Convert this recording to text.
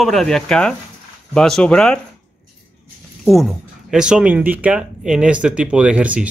Sobra de acá, va a sobrar 1. Eso me indica en este tipo de ejercicio.